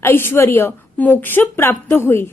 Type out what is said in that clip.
ऐश्वर, मोक्ष प्राप्त होईल.